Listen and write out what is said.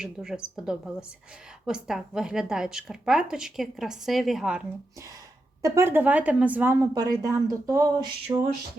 Дуже сподобалося. Ось так виглядають шкарпеточки, красиві, гарні. Тепер давайте ми з вами перейдемо до того, що ж